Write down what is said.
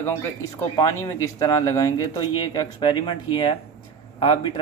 लगा हूँ कि इसको पानी में किस तरह लगाएंगे। तो ये एक एक्सपेरिमेंट ही है, आप भी।